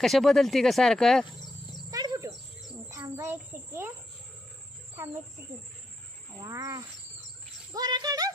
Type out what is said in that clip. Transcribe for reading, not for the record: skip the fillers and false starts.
कशा बदलती का सारखं? काढ फोटो. थांबा एक सेकंड, थांब एक सेकंड. वा. गोरा काढ.